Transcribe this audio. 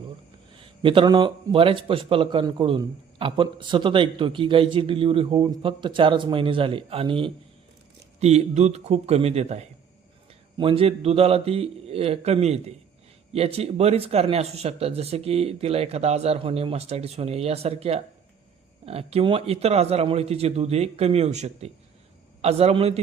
मित्रांनो, बऱ्याच पशुपालकांकडून आपण सतत ऐकतो की गायीची डिलिव्हरी होऊन फक्त 4च महिने झाले आणि ती दूध खूप कमी देत आहे, म्हणजे दुधाला ती कमी येते. याची बरीच कारणे असू शकतात, जसे की तिला एखादा आजार होणे, मस्टायटिस होणे यासारख्या किंवा इतर आजारामुळे तिचे दूध हे कमी येऊ शकते. आजारामुळे.